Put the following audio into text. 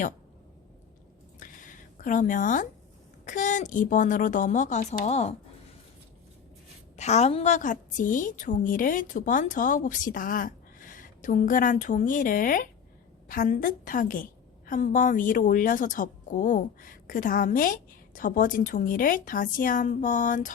그러면 큰 2번으로 넘어가서 다음과 같이 종이를 두 번 저어봅시다. 동그란 종이를 반듯하게 한번 위로 올려서 접고 그 다음에 접어진 종이를 다시 한번